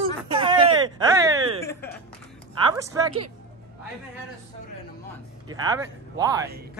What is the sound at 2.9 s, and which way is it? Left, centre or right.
Speech, centre.